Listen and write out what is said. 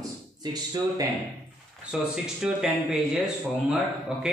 6 to 10. So 6 to 10 pages homework. Okay.